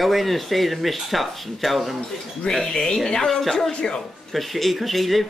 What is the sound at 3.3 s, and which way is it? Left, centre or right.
Speech, centre.